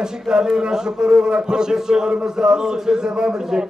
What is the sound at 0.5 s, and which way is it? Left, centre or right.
A man's voice, centre.